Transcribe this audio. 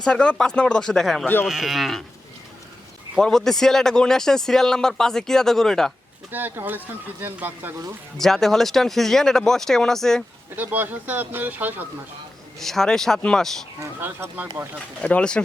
Sir, 5 নম্বর দর্শক দেখাই আমরা। জি অবশ্যই। পরবর্তী সিরিয়াল একটা গরু নিয়ে আসছেন সিরিয়াল নাম্বার 5-এ, কি জাতের গরু এটা? এটা একটা হলস্টাইন ফ্রিজিয়ান বাচ্চা গরু। জাতে হলস্টাইন ফিজিয়ান। এটা বয়সটা কেমন আছে? এটা বয়স হচ্ছে আপনার 7.5 মাস। 7.5 মাস। হ্যাঁ, 7.5 মাস বয়স আছে। এটা হলস্টাইন।